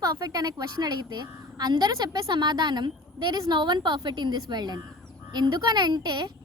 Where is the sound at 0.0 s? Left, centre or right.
Right.